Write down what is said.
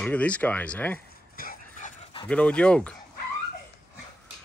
Look at these guys, eh? Look at old Yog.